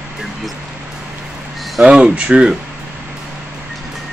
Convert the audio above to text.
Your music. Oh, true.